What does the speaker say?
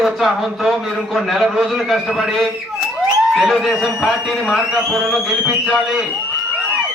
ఉత్సాహంతో మీరు ఇంకో నెల రోజులు కష్టపడి తెలుగుదేశం పార్టీని మార్కాపురంలో గెలిపించాలి.